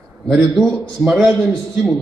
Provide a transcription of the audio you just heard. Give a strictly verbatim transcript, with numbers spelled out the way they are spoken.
Наряду с моральными стимулами.